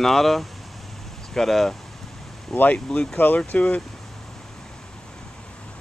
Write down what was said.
It's got a light blue color to it.